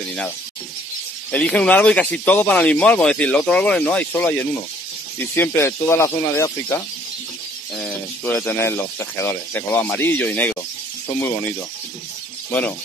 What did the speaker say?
Ni nada. Eligen un árbol y casi todos van al mismo árbol, es decir, los otros árboles no hay, solo hay en uno. Y siempre toda la zona de África suele tener los tejedores de color amarillo y negro. Son muy bonitos. Bueno.